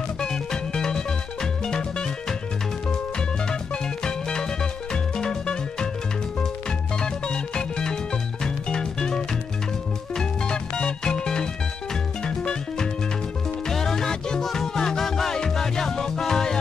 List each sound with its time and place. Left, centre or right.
0.2 s music: centre
4.0 s music: centre
7.0 s music: centre